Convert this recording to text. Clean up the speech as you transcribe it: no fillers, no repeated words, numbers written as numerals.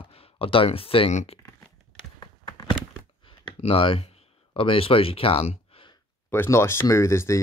I don't think. No. I mean, I suppose you can, but it's not as smooth as the